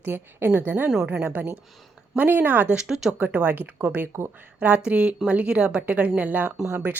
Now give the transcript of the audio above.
ಎನ್ನುವುದನ್ನು ನೋಡೋಣ ಬನ್ನಿ. ಮನೆಯನ್ನು ಆದಷ್ಟು ಚೊಕ್ಕಟವಾಗಿಟ್ಕೋಬೇಕು. ರಾತ್ರಿ ಮಲಗಿರೋ ಬಟ್ಟೆಗಳನ್ನೆಲ್ಲ ಬೆಡ್.